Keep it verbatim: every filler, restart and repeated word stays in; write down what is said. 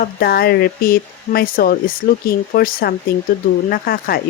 Die, Repeat, My Soul is Looking for Something to Do, nakakaiba.